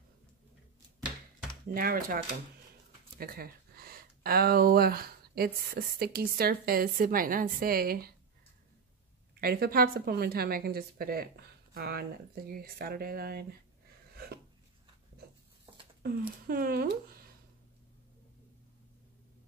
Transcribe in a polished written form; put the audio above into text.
Now we're talking. Okay. Oh, it's a sticky surface. It might not say. All right, if it pops up one more time, I can just put it on the Saturday line.